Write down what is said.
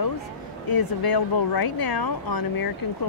Is available right now on American Quilt.